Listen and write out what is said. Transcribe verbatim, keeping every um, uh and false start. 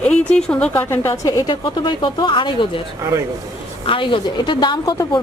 এই যে সুন্দর কার্টেনটা আছে, এটা কত বাই কত? আড়াই গজের। আড়াই গজ। আড়াই গজের। এটার দাম কত পড়বে?